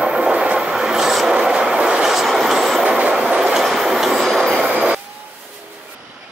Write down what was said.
(no speech)